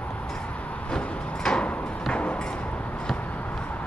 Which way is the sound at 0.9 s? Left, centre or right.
Left.